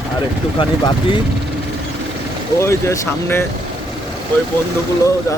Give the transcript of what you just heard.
আর একটুখানি বাকি। ওই যে সামনে ওই বন্ধুগুলো।